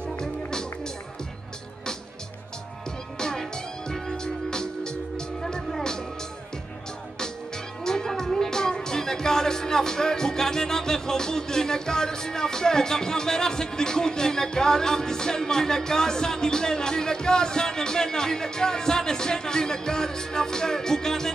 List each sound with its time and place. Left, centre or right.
0.2 s music: centre
3.2 s music: centre
7.8 s speech: centre